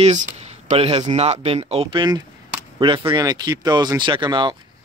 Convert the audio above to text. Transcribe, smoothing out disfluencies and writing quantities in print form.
But it has not been opened. We're definitely gonna keep those and check them out.